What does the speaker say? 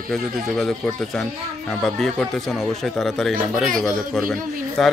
কেউ যদি যোগাযোগ করতে চান বা বিয়ে করতে চান অবশ্যই তাড়াতাড়ি এই নাম্বারে যোগাযোগ করবেন। তার।